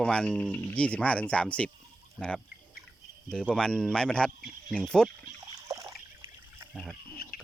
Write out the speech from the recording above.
ประมาณ 25-30 นะครับ หรือประมาณไม้บรรทัด 1 ฟุต นะครับ